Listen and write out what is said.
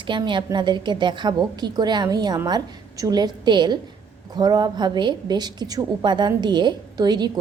আজকে আমি আপনাদেরকে দেখাবো কি করে আমি আমার চুলের তেল ঘরোয়াভাবে বেশ কিছু উপাদান দিয়ে তৈরি।